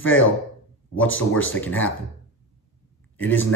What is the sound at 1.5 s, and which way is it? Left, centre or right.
Speech, centre.